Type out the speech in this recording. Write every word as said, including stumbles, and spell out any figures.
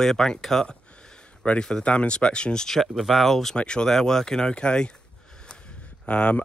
Weir bank cut, ready for the dam inspections, check the valves, make sure they're working okay. Um,